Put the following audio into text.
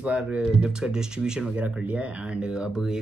बार gifts का distribution वगैरह कर लिया है एंड अब।